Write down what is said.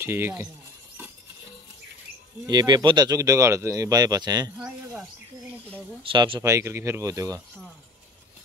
ठीक है। ये पे पौधा चुक दोगा बाय पास है। हाँ, ये घास चुगना पड़ेगा। साफ सफाई करके फिर बो दोगा। हाँ।